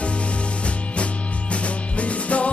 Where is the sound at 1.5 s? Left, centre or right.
Left.